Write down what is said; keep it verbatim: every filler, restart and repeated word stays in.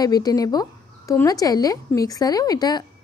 বেটে নেব। তোমরা চাইলে মিক্সারেও এটা।